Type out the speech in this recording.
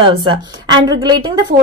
And regulating the